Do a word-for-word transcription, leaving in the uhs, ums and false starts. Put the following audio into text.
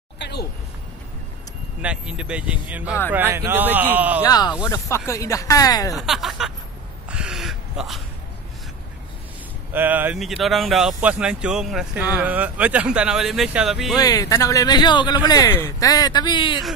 Kat tu. Night in the Beijing and my friend. Ah, Night in the Beijing. Yeah, what the fucker in the hell. Uh, ni kita orang dah puas melancong, rasa Ah. macam tak nak balik Malaysia, tapi Weh, tak nak balik Malaysia kalau boleh. Tapi, tapi.